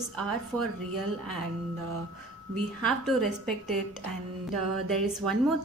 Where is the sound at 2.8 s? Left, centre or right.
Centre.